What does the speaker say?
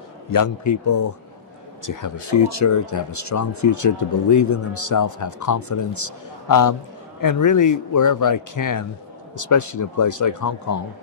Young people to have a future, to have a strong future, to believe in themselves, have confidence, and really wherever I can, especially in a place like Hong Kong.